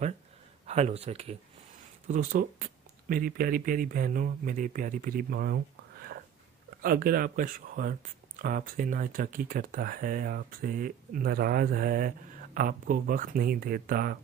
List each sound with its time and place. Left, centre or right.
0.7 s speech: right